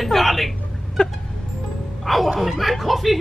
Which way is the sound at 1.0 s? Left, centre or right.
Centre.